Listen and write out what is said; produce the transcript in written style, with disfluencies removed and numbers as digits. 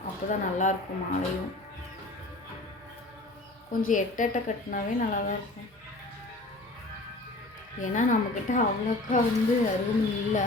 அப்போ தான் நல்லாயிருக்கும் மாலையும். கொஞ்சம் எட்ட எட்ட கட்டினாவே நல்லா தான் இருக்கும். ஏன்னா நம்மக்கிட்ட அவ்வளோக்கா வந்து அருகம்புல் இல்லை.